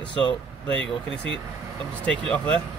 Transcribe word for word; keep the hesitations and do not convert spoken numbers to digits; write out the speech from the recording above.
So there you go, can you see? I'm just taking it off there.